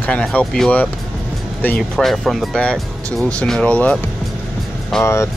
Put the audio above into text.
Kind of help you up. Then you pry it from the back to loosen it all up.